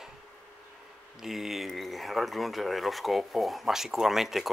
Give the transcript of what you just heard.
di raggiungere lo scopo, ma sicuramente.